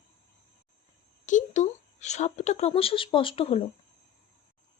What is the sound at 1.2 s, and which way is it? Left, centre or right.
Speech, left.